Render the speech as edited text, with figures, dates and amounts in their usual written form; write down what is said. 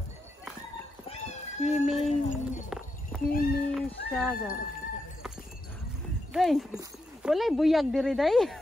Kimishaga. Day, walay buyag diri day.